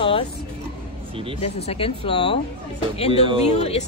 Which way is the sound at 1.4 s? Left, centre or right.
Centre.